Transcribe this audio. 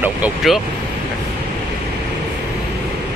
Đầu cầu trước.